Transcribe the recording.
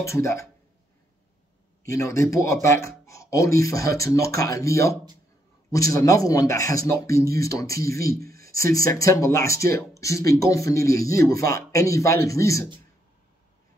With that. You know, they brought her back only for her to knock out Aliyah, which is another one that has not been used on TV since September last year. She's been gone for nearly a year without any valid reason.